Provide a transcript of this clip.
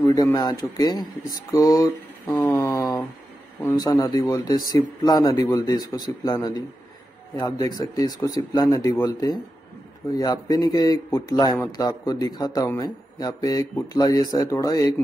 Video में आ चुके हैं। इसको कौन सा नदी बोलते हैं, सिपला नदी बोलते हैं इसको, सिपला नदी। ये आप देख सकते हैं, इसको सिपला नदी बोलते हैं। तो यहाँ पे नहीं कि एक पुतला है, मतलब आपको दिखाता हूँ मैं। यहाँ पे एक पुतला जैसा है थोड़ा, एक।